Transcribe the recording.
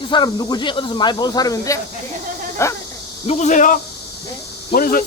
이 사람 누구지? 어디서 많이 본 사람인데? 에? 누구세요? 본인.